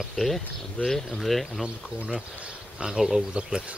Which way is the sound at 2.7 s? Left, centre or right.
Centre.